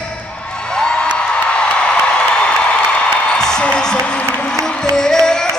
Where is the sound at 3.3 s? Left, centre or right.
Centre.